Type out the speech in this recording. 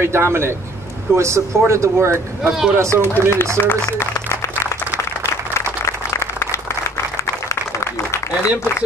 Dominic, who has supported the work of Corazon Community Services. And in particular,